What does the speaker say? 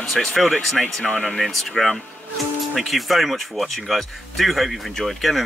So it's Phil Dixon 89 on Instagram. Thank you very much for watching, guys. Do hope you've enjoyed getting